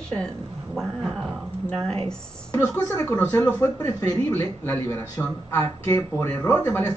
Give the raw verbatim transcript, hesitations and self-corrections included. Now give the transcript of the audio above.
Wow, nice. Nos cuesta reconocerlo, fue preferible la liberación a que por error de mala.